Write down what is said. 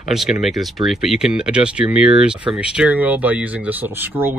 I'm just going to make this brief, but you can adjust your mirrors from your steering wheel by using this little scroll